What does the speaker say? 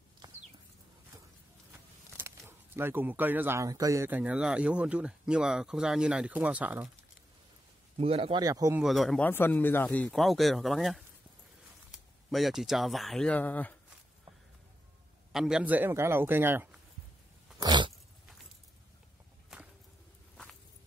Đây cùng một cây nó già này, cây cành nó ra yếu hơn chút này, nhưng mà không ra như này thì không bao sợ đâu. Mưa đã quá đẹp, hôm vừa rồi em bón phân, bây giờ thì quá ok rồi các bác nhé. Bây giờ chỉ chờ vải ăn bén rễ một cái là ok ngay rồi.